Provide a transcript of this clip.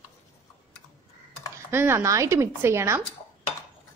നന്നായിട്ട് മിക്സ് ചെയ്യണം.